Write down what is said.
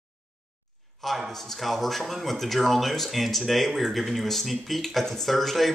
Hi, this is Kyle Herschelman with the Journal News, and today we are giving you a sneak peek at the Thursday,